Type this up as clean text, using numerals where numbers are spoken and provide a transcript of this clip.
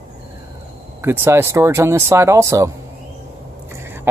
Good size storage on this side also. I